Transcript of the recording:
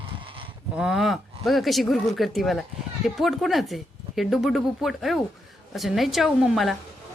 हा बघा कशी गुरगुर करते मला. हे पोट कोणाचं आहे? हे डुबू डुबू पोट. अयो, असं नाही चावू मम्माला.